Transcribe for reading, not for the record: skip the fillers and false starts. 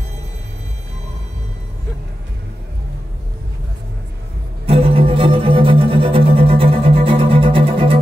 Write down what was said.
(no speech)